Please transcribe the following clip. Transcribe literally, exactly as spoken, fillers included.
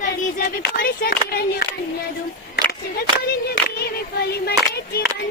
ഖദീജബി പൊരിശ നിറഞ്ഞു വന്നതും ആശകൾ പൊലിഞ്ഞു ബീവി പൊലിമയേറ്റി.